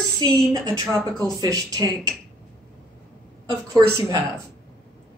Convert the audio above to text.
Seen a tropical fish tank? Of course you have.